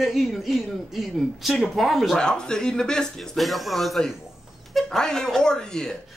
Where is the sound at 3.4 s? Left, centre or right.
Centre.